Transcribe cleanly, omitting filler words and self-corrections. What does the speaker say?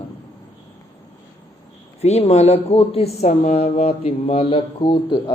ഫി മലക്കൂത്തി സമാവാത്തി, മലക്കൂത്ത്.